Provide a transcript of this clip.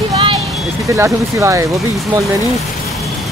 इसकी तो लाशों भी सिवाय, वो भी इस मॉल में नहीं।